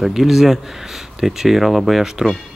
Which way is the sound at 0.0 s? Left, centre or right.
Centre.